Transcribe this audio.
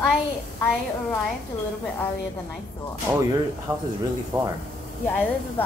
I arrived a little bit earlier than I thought. Oh, your house is really far. Yeah, I live about